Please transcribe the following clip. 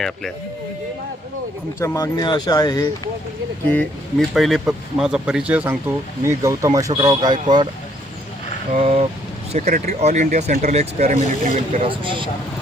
आपल्या? आमच्या मागण्या अशा आहे की मी पहिले माझा परिचय सांगतो. मी Gautam Ashokrao Gaikwad, Secretary, All India Central Ex Paramilitary Welfare Association.